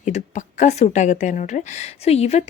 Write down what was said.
ಇದು ಪಕ್ಕಾ ಸೂಟ್ ಆಗುತ್ತೆ ನೋಡ್ರಿ. ಸೊ ಇವತ್ತು.